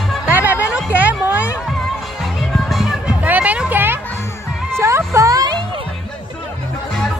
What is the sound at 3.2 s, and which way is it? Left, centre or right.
Music, centre.